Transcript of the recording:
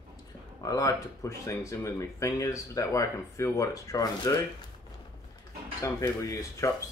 I like to push things in with my fingers, that way I can feel what it's trying to do. Some people use chops.